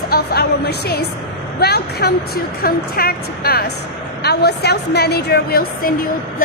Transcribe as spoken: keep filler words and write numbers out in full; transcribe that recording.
Of our machines, welcome to contact us. Our sales manager will send you the